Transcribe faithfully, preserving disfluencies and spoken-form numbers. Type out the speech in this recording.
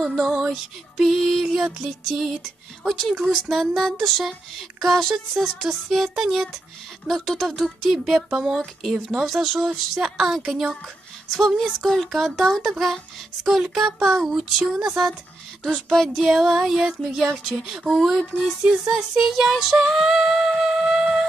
Луной вперед летит. Очень грустно на душе, кажется, что света нет, но кто-то вдруг тебе помог, и вновь зажегся огонек. Вспомни, сколько дал добра, сколько получил назад. Дружба делает мир ярче, улыбнись и засияй же.